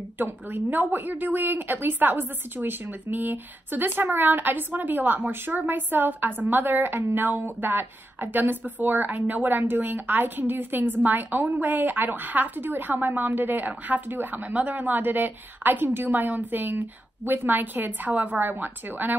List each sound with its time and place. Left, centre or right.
0.2 s a woman's voice: right